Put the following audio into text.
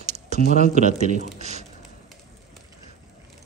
止まらんくなってるよ。